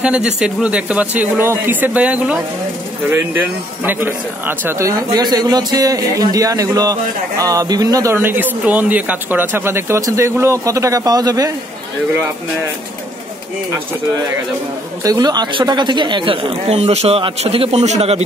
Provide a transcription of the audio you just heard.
এখানে যে সেটগুলো দেখতে পাচ্ছি এগুলো কি সেট ভাইয়া? এগুলো ইন্ডিয়ান। আচ্ছা, তো এগুলো হচ্ছে ইন্ডিয়ান, এগুলো বিভিন্ন ধরনের স্টোন দিয়ে কাজ করা আছে, আপনারা দেখতে পাচ্ছেন। তো এগুলো কত টাকা পাওয়া যাবে? এগুলো আপনার 800 1000। তো এগুলো 800 টাকা থেকে 1500, 800 থেকে 1500 টাকা।